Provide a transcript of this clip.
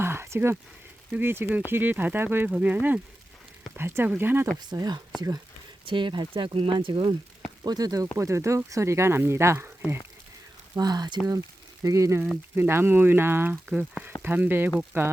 지금 여기 지금 길 바닥을 보면은 발자국이 하나도 없어요. 지금 제 발자국만 지금 뽀드득 뽀드득 소리가 납니다. 예. 와, 지금 여기는 그 나무나 그 담배 고가.